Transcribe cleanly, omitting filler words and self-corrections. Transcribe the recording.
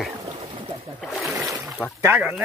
Cá rồi.